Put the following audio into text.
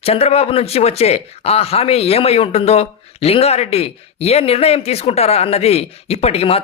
చంద్రబాబు నుంచి వచ్చే ఆ హామీ ఏమై ఉంటుందో, లింగారెడ్డి ఏ నిర్ణయం తీసుకుంటారా అన్నది ఇప్పటికి మాత్రం.